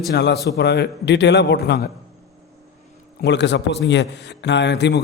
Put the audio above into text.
நல்லா சூப்பராக டீட்டெயிலாக போட்டிருக்காங்க. உங்களுக்கு சப்போஸ் நீங்கள் நான் திமுக.